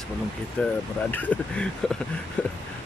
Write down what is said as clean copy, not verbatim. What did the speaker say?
Sebelum kita berada.